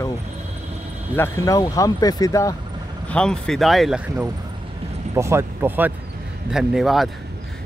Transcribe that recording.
लखनऊ हम पे फिदा, हम फिदाए लखनऊ। बहुत बहुत धन्यवाद।